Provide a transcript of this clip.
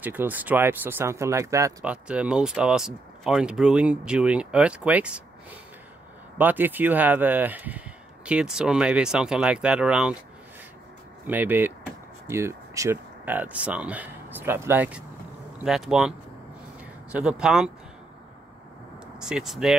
Vertical stripes or something like that, but most of us aren't brewing during earthquakes. But if you have kids or maybe something like that around, maybe you should add some stripe like that one. So the pump sits there.